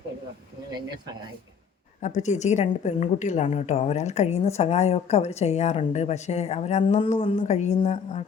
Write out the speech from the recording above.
നിങ്ങൾ എന്നെ സഹായിക്കണം. അപ്പോൾ ചേച്ചിക്ക് രണ്ട് പെൺകുട്ടികളാണ് കേട്ടോ. അവരാൽ കഴിയുന്ന സഹായമൊക്കെ അവർ ചെയ്യാറുണ്ട്. പക്ഷേ അവരന്നന്ന് വന്ന് കഴിയുന്ന.